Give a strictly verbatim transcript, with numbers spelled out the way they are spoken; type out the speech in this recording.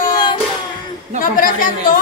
No, no, pero se